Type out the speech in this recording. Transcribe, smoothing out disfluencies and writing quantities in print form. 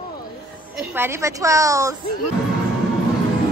Ready for twirls.